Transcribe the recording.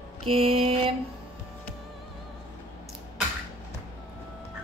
Que.